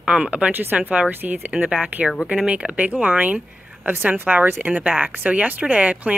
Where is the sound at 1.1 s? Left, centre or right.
Right.